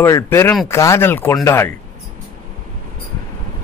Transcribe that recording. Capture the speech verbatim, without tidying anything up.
அவள் பெரும் காதல் கொண்டாள்.